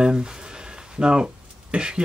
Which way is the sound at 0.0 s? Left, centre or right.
Right.